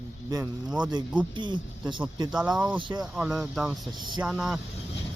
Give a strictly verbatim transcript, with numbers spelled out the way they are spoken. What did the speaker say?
Byłem młody, głupi, też odpierdalało się, ale dałem se siana.